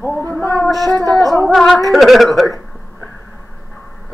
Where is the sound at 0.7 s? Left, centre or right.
Centre.